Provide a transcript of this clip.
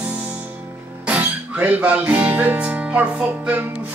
Själva livet har fått en.